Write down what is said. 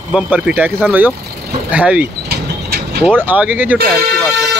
Bumper fit है किसान भाइयों, हैवी। और आगे के जो टायर की बात करता हूँ।